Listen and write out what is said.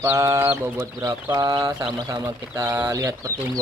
Bobot berapa, sama-sama kita lihat pertumbuhan.